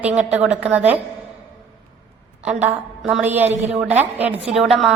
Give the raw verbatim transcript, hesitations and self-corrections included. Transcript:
ഇട്ട് കൊടുക്കുന്നത്. കണ്ടാ, നമ്മൾ ഈ അരികിലൂടെ എഡ്ജിലൂടെ.